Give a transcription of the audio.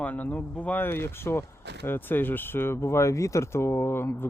Ну, буває, якщо цей же ж буває вітер, то.